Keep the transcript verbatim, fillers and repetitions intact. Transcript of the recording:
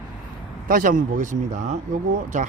다시 한번 보겠습니다. 요거 자.